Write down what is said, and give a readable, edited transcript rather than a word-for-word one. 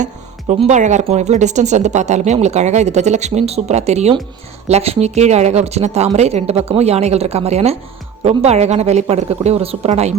ரொம்ப அழகாக இருக்கும். எவ்வளோ டிஸ்டன்ஸ்லேருந்து பார்த்தாலுமே உங்களுக்கு அழகாக இது கஜலட்சுமின்னு சூப்பராக தெரியும். லக்ஷ்மி கீழே அழகாக ஒரு சின்ன தாமரை, ரெண்டு பக்கமும் யானைகள் இருக்க மாதிரியான ரொம்ப அழகான வேலைப்பாடு இருக்கக்கூடிய ஒரு சூப்பரான.